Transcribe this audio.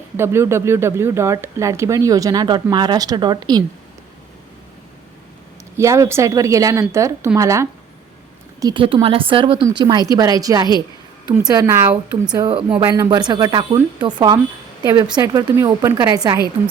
www.ladkibahinyojana.maharashtra.in. या वेबसाईटवर गेल्यानंतर तुम्हाला तिथे तुम्हाला सर्व तुमची माहिती भरायची आहे. तुमचं नाव, तुमचं मोबाईल नंबर सगळं टाकून तो फॉर्म त्या वेबसाईटवर तुम्ही ओपन करायचा आहे.